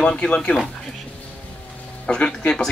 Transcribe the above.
Kylam, kylam, kylam. Aš galiu tik taip pasakyt.